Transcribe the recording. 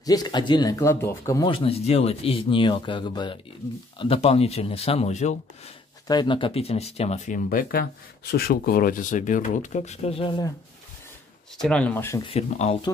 Здесь отдельная кладовка, можно сделать из нее как бы дополнительный санузел. Стоит накопительная система фирмы Бека. Сушилку вроде заберут, как сказали. Стиральная машинка фирмы Alto.